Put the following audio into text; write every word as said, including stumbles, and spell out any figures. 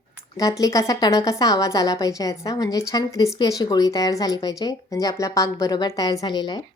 घातली कसा टणक असा आवाज आला पाहिजे याचा, म्हणजे छान क्रिस्पी अशी गोळी तयार झाली पाहिजे, म्हणजे आपला पाक बरोबर तयार झालेला आहे.